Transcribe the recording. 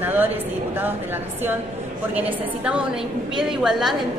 Senadores y diputados de la Nación, porque necesitamos un pie de igualdad.